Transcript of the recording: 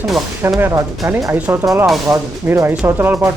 ఒక క్షణమే రాజు, కానీ 5 సంవత్సరాలు వాళ్ళు రాజు. మీరు 5 సంవత్సరాల పాటు.